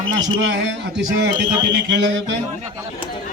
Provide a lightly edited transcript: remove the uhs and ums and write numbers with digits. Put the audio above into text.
सामना सुरू आहे. अतिशय अटीतटीने खेळला जात आहे.